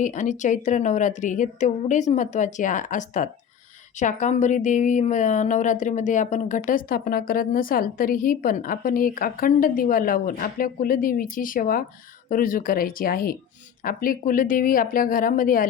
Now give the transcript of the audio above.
आणि चैत्र नवरात्री हे तेवढेच महत्त्वाचे असतात. शाकंभरी देवी नवरात्रीमध्ये आपण घटस्थापना करत नसाल तरीही पण आपण एक अखंड दिवा लावून आपल्या कुलदेवीची सेवा रुजू करायची आहे. आपली कुलदेवी आपल्या घरामध्ये आली.